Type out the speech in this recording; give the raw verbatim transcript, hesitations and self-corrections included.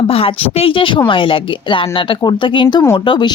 ভাজতেই যা সময় লাগে, রান্নাটা করতে কিন্তু মোটেও বেশি।